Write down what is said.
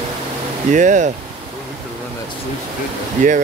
Yeah. We could run that sluice good. Yeah.